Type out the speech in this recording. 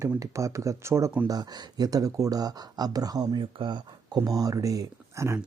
పాపిగా చూడకుండా ఇతడు కూడా అబ్రహాము యొక్క కుమారుడే అని.